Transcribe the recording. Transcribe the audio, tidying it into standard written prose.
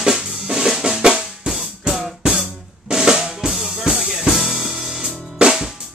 Go to a verse again.